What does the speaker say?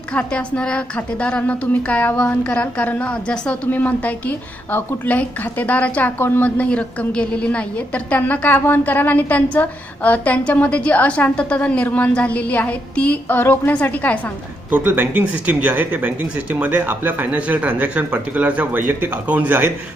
खाते असणाऱ्या खातेदारांना तुम्ही काय आवाहन कराल? कारण जसं तुम्ही म्हणताय की कुठल्याही खातेदाराच्या अकाउंटमधनं ही रक्कम गेलेली नाहीये, तर त्यांना काय आवाहन कराल आणि त्यांच्यामध्ये जी अशांतता निर्माण झालेली आहे ती रोखण्यासाठी काय सांगाल? Total banking system जे आहे ते बँकिंग सिस्टीममध्ये आपल्या फायनान्शियल ट्रान्झॅक्शन पर्टिक्युलरच्या वैयक्तिक अकाउंट जे आहेत.